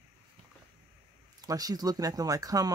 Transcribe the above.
Like she's looking at them like, come